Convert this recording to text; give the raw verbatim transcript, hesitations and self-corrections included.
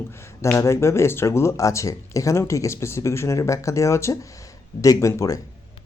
ধারাবাহিকভাবে স্টারগুলো আছে। এখানেও ঠিক স্পেসিফিকেশনের ব্যাখ্যা দেওয়া হচ্ছে, দেখবেন পরে।